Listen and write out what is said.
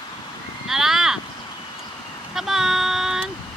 Nara, come on.